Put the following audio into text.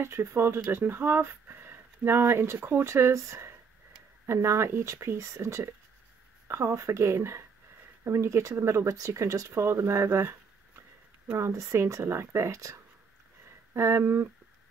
We folded it in half, now into quarters, and now each piece into half again. And when you get to the middle bits, you can just fold them over round the center like that.